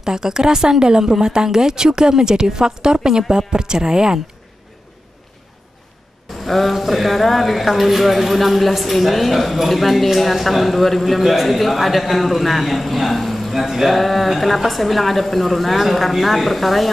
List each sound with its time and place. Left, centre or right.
0.0 s a woman's voice: right
6.4 s speech: centre